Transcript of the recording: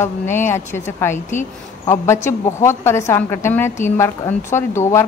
ने अच्छे से खाई थी। और बच्चे बहुत परेशान करते हैं। मैंने 2 बार।